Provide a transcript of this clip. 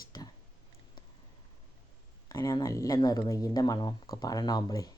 ഇഷ്ടമാണ്. അതിനാ നല്ല നെറുനെയ്യിന്റെ മണം ഒക്കെ പാടുണ്ടാകുമ്പോഴേ.